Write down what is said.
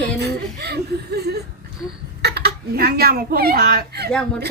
เห็น ย่างย่างมาพ่มค่ะ ย่างหมด